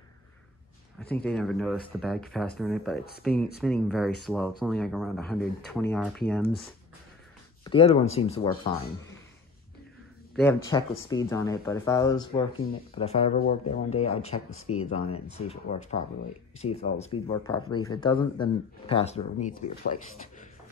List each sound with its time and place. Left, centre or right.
0.9 s speech: centre
7.6 s speech: centre
10.3 s speech: centre